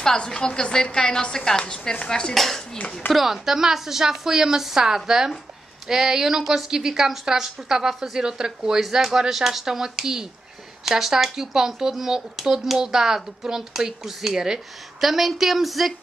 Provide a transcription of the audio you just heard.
Faz o pão caseiro cá em nossa casa. Espero que gostem deste vídeo. Pronto, a massa já foi amassada. Eu não consegui vir cá mostrar-vos porque estava a fazer outra coisa. Agora já estão aqui. Já está aqui o pão todo moldado, pronto para ir cozer. Também temos aqui.